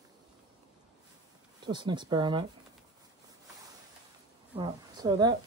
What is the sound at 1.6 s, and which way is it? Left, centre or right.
Speech, centre.